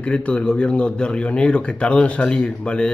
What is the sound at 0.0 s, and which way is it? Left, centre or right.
A man's voice, left.